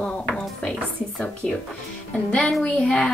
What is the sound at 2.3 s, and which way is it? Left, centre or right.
Speech, centre.